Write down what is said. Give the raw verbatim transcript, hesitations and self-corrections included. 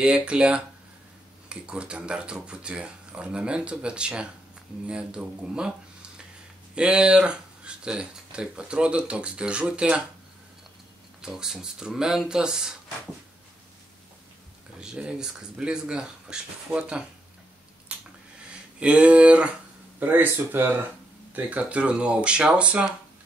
Dėklę, kai kur ten dar truputį ornamentų, bet čia ne dauguma. Ir štai taip atrodo, toks dėžutė, toks instrumentas. Gražiai viskas blizga, pašlifuota. Ir praeisiu per tai, ką turiu nuo aukščiausio.